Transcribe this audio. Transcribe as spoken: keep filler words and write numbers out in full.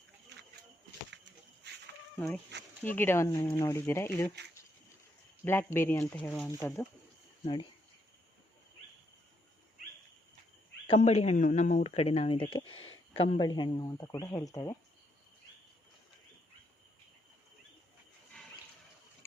ನೋಡಿ, ಈ ಗಿಡವನ್ನು ನೀವು ನೋಡಿದ್ದೀರಾ, ಇದು ಬ್ಲ್ಯಾಕ್ ಬೆರಿ ಅಂತ ಹೇಳುವಂಥದ್ದು. ನೋಡಿ, ಕಂಬಳಿ ಹಣ್ಣು, ನಮ್ಮ ಊರ ಕಡೆ ನಾವು ಇದಕ್ಕೆ ಕಂಬಳಿ ಹಣ್ಣು ಅಂತ ಕೂಡ ಹೇಳ್ತೇವೆ.